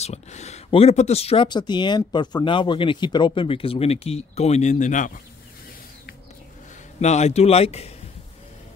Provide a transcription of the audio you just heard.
One. We're going to put the straps at the end, but for now we're going to keep it open because we're going to keep going in and out. Now I do like